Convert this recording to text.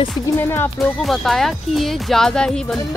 जैसे कि मैंने आप लोगों को बताया कि ये ज़्यादा ही बनता।